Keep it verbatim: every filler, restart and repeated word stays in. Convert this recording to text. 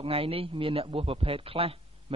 ថ្ងៃនេះមានអ្នកបួសប្រភេទខ្លះ។